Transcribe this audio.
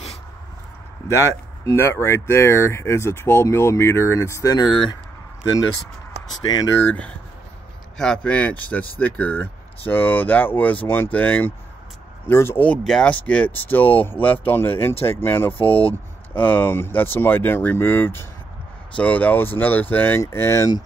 That nut right there is a 12 millimeter, and it's thinner than this standard half inch that's thicker. So that was one thing. There was old gasket still left on the intake manifold that somebody didn't remove. So that was another thing. And